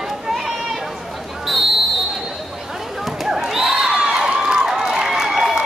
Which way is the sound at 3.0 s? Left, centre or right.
Centre.